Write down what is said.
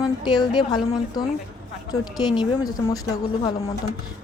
তেল দিয়ে ভালো মতন চটকিয়ে নিবে যাতে মশলাগুলো ভালো মতন।